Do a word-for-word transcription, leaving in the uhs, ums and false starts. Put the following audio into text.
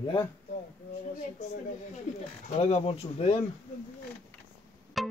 Nie? Tak, no właśnie kolega włączył dym. Kolega włączył dym.